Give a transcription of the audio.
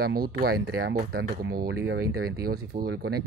Mutua entre ambos, tanto como Bolivia 2022 y Fútbol Connect.